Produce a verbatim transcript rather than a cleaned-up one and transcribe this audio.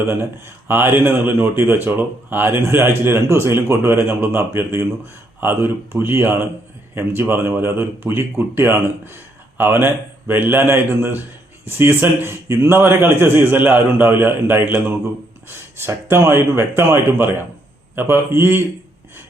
തന്നെ ആര്യനെ നിങ്ങൾ നോട്ട് ചെയ്ത് വെച്ചോളൂ. ആര്യനെ ഒരാഴ്ചയിൽ രണ്ട് ദിവസമെങ്കിലും കൊണ്ടുവരാൻ നമ്മളൊന്ന് അഭ്യർത്ഥിക്കുന്നു. അതൊരു പുലിയാണ്. എം ജി പറഞ്ഞ പോലെ അതൊരു പുലിക്കുട്ടിയാണ്. അവനെ വെല്ലാനായിട്ടിന്ന് സീസൺ ഇന്ന വരെ കളിച്ച സീസണിൽ ആരും ഉണ്ടാവില്ല, ഉണ്ടായിട്ടില്ല എന്ന് നമുക്ക് ശക്തമായിട്ടും വ്യക്തമായിട്ടും പറയാം. അപ്പോൾ ഈ.